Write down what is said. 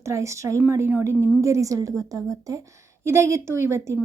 Try ಮಾಡಿ ನೋಡಿ, ನಿಮಗೆ ರಿಸಲ್ಟ್ ಗೊತ್ತಾಗುತ್ತೆ. ಇದಾಗಿತ್ತು ಇವತ್ತಿನ.